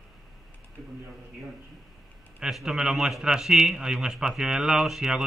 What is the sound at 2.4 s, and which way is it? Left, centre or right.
A man's voice, centre.